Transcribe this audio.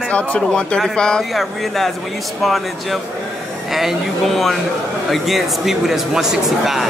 Up to the 135? You got to realize when you spar in the gym and you going against people that's 165.